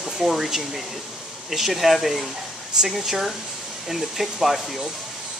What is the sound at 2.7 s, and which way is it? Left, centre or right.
Speech, centre.